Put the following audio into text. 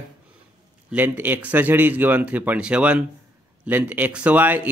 Length XZ is given 3.7, length XY.